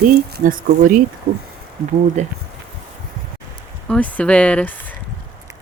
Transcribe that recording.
На сковорідку буде. Ось верес.